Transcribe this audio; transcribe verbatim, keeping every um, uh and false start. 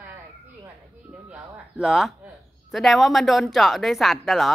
ที่มันที่เหนียวๆอ่ะ เหรอ เออ แสดงว่ามันโดนเจาะโดยสัตว์น่ะเหรอ?